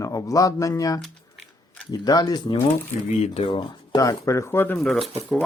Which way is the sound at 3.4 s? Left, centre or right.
Left.